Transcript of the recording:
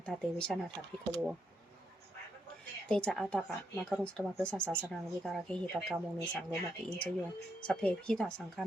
Te vijānātha bhikkhavo. Te ca ātappamakaruṃ sutvā buddhassa sāsanaṃ, vītarāgehi pakkāmuṃ nesaṃ lomampi iñjayuṃ. Sabbe vijitasaṅgāmā